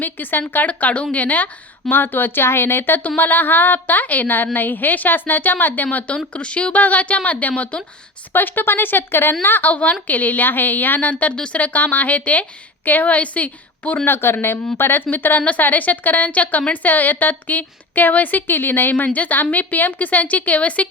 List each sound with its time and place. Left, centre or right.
0.0 s a woman's voice: left
1.9 s a woman's voice: left
8.3 s a woman's voice: left